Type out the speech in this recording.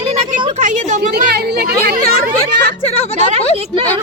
এলিনাকে একটু খাইয়ে দাও মামা। এলিনাকে। খাচ্ছে না।